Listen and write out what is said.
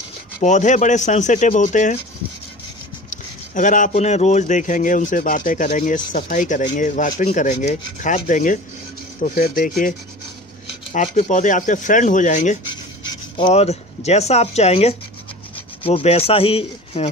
पौधे बड़े सेंसिटिव होते हैं, अगर आप उन्हें रोज़ देखेंगे, उनसे बातें करेंगे, सफाई करेंगे, वाटरिंग करेंगे, खाद देंगे, तो फिर देखिए आपके पौधे आपके फ्रेंड हो जाएंगे और जैसा आप चाहेंगे वो वैसा ही।